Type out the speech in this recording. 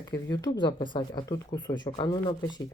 В YouTube записати, а тут кусочок. А ну напишіть.